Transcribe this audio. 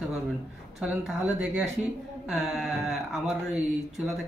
পারবেন। চলেন তাহলে দেখে আসি আমার এই চুলাতে।